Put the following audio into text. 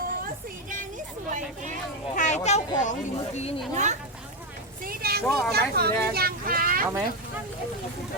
สีแดงนี่สวยแท้ ถ่ายเจ้าของอยู่เมื่อกี้นี่เนาะ สีแดงมีเจ้าของหรือยังคะ เอาไหม